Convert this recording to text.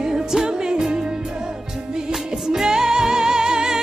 To me, it's never.